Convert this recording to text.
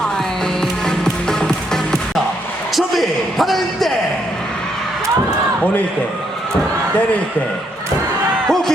준비 받을 때, 올릴 때, 때릴 때, 후킥.